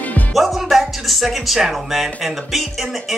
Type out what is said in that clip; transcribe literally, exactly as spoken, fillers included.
Welcome back to the second channel, man, and the beat in the